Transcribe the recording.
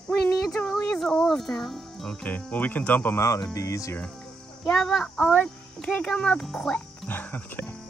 We need to release all of them. Okay, well we can dump them out, it'd be easier. Yeah, but I'll pick them up quick. Okay.